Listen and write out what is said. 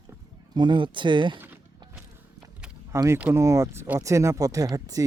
মনে হচ্ছে আমি কোনো অচেনা পথে হাঁটছি।